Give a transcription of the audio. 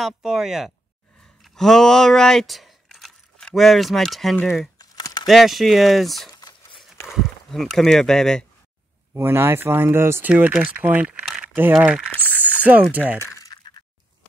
Out for you. Oh, all right. Where's my tender? There she is. Come here, baby. When I find those two at this point, they are so dead.